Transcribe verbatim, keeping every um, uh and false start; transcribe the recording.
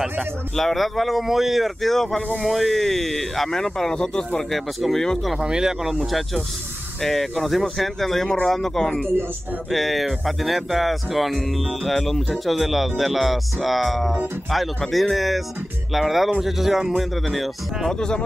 Falta. La verdad fue algo muy divertido, fue algo muy ameno para nosotros porque pues convivimos con la familia, con los muchachos, eh, conocimos gente, anduvimos rodando con eh, patinetas, con eh, los muchachos de los, de las, uh, ay, los patines. La verdad los muchachos iban muy entretenidos. Nosotros estamos